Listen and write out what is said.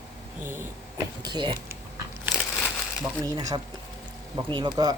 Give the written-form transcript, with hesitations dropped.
นี่โอเคบล็อกนี้นะครับบล็อกนี้เราก็